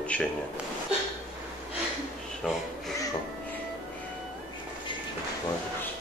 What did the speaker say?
Лечение. Все хорошо. Расслабиться.